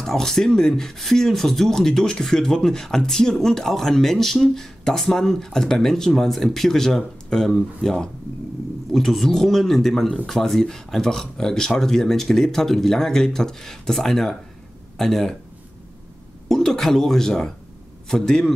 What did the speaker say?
Auch Sinn mit den vielen Versuchen, die durchgeführt wurden an Tieren und auch an Menschen, dass man, also bei Menschen waren es empirische Untersuchungen, indem man quasi einfach geschaut hat, wie der Mensch gelebt hat und wie lange er gelebt hat, dass eine unterkalorische von dem,